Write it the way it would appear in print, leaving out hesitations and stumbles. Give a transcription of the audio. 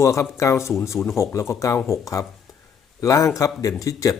ครับ 9006 แล้วก็ 96 ครับ ล่างครับเด่นที่ 7